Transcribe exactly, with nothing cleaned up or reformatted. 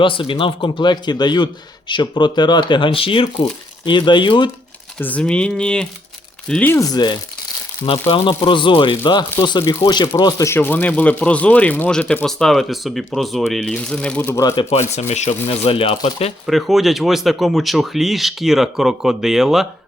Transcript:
Собі нам в комплекті дають, щоб протирати ганчірку, і дають змінні лінзи. Напевно, прозорі, да? Хто собі хоче просто, щоб вони були прозорі, можете поставити собі прозорі лінзи. Не буду брати пальцями, щоб не заляпати. Приходять в ось такому чохлі, шкіра крокодила.